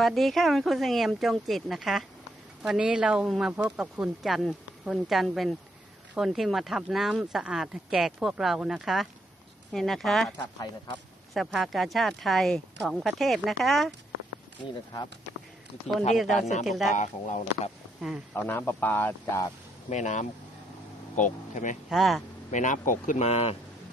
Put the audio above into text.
วัสดีค่ะคุณเสงี่ยมจงจิตนะคะ วันนี้เรามาพบกับคุณจันทร์คุณจันทร์เป็นคนที่มาทำน้ำสะอาดแจกพวกเรานะคะนี่นะคะ ชาติไทยนะครับ สภากาชาติไทยของพระเทพนะคะ นี่นะครับวิธี คนที่เรา ทำการน้ำประปาของเรานะครับ อ่า เอาน้ำประปาจากแม่น้ำกกใช่ไหม ค่ะ แม่น้ำกกขึ้นมา